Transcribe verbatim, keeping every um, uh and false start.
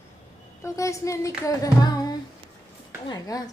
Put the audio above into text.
तो गाइस मैं निकल रहा हूँ। Oh my God.